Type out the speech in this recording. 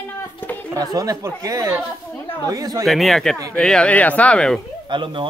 Razones por qué lo hizo. Tenía que, ella sabe. A lo mejor.